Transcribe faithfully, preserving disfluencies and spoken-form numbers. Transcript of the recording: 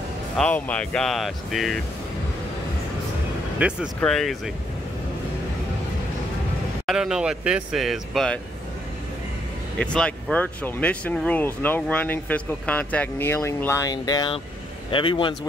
Oh my gosh, dude. This is crazy. I don't know what this is, but it's like virtual mission rules, no running, physical contact, kneeling, lying down. Everyone's